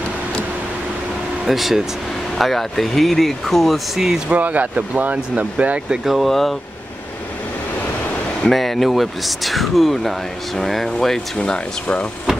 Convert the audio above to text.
This shit's, I got the heated, cool seats, bro. I got the blinds in the back that go up. Man, new whip is too nice, man. Way too nice, bro.